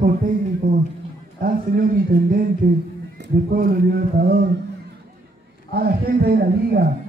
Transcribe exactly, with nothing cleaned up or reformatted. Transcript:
Técnico, al señor intendente de Pueblo Libertador, a la gente de la liga.